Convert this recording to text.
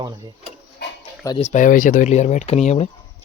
છે. રાજેશભાઈ આવે છે તો એટલી યાર વેટ કરીએ આપણે.